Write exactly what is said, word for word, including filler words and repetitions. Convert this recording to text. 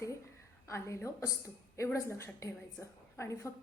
ते आलेलो असतो, एवढंच लक्षात ठेवायचं आणि फक्त.